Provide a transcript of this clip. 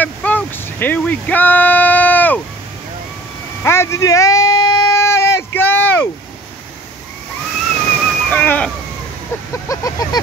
Folks, here we go! Hands in the air, let's go!